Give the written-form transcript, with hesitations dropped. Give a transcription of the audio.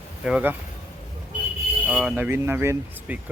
हे बघा, नवीन नवीन स्पीकर.